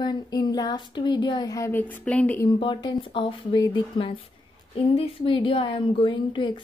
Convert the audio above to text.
In last video I have explained importance of Vedic Maths. In this video I am going to